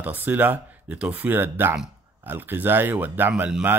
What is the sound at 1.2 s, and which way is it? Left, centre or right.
Speech, right.